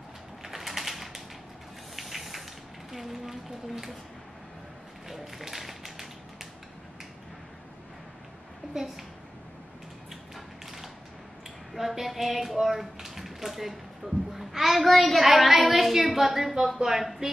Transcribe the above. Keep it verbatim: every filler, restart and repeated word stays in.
I'm not getting this. What this? Rotten egg or buttered popcorn. I'm going to get the I, I wish your butter popcorn. Please.